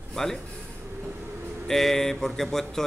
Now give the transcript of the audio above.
¿Vale? Porque he puesto